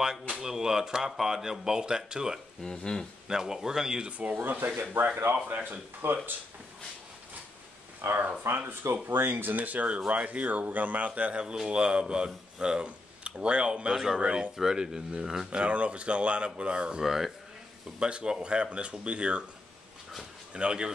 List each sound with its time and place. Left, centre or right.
0.4 s speech: centre
2.7 s speech: centre
3.3 s speech: centre
4.2 s speech: right
8.0 s speech: right
8.9 s speech: right
11.5 s speech: centre
15.5 s speech: right
17.0 s speech: centre
17.9 s speech: right
20.5 s speech: right